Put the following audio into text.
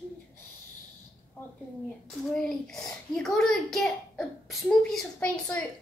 Just start doing it really. You gotta get a small piece of paint so.